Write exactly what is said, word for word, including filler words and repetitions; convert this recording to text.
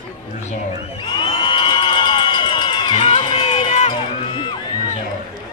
Brizard. Jason Carter Brizard.